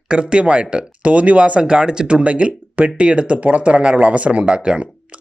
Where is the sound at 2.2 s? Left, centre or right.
Right.